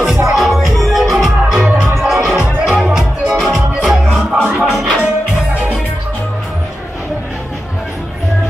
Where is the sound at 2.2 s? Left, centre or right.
Centre.